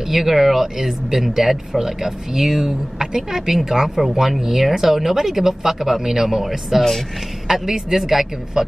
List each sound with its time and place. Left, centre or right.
0.1 s speech: centre
4.0 s speech: centre